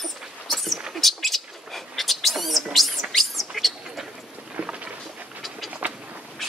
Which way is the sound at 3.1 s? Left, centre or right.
Centre.